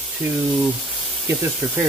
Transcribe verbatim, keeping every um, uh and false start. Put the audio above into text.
to get this prepared.